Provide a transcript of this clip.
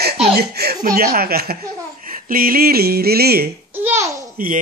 มันยากอะ ลีลี่ลีลี่ลี่ เย้ เย